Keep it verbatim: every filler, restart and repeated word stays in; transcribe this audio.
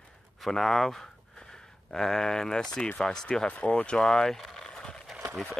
for now. And let's see if I still have all dry. If